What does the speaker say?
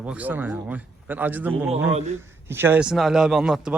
Baksana ya. Ben acıdım bunu. Bunun hikayesini Ali abi anlattı.